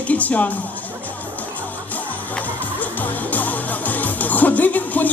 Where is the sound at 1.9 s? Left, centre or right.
Left.